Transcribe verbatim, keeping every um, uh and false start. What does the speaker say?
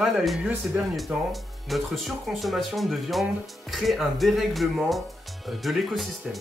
A eu lieu ces derniers temps, notre surconsommation de viande crée un dérèglement de l'écosystème.